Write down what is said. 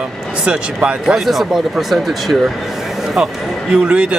Search by title. What's this about the percentage here? Oh, you read.